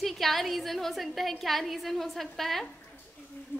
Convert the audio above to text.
क्या रीज़न हो सकता है, क्या रीज़न हो सकता है?